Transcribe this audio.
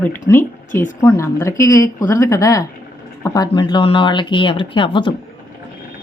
పెట్టుకుని చేసుకోండి. అందరికీ కుదరదు కదా, అపార్ట్మెంట్లో ఉన్న వాళ్ళకి ఎవరికి అవ్వదు.